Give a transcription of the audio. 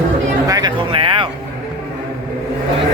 ได้กระทงแล้ว